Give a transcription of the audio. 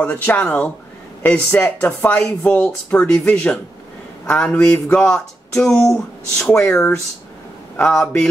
The channel is set to 5 volts per division, and we've got two squares below.